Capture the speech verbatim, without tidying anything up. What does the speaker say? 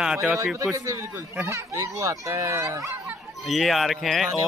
आते वक्त कुछ बिल्कुल एक वो आता है, ये आ रखे हैं।